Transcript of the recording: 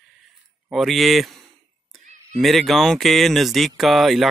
और ये मेरे गांव के नज़दीक का इलाका।